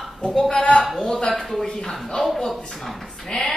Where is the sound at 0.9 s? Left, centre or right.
Centre.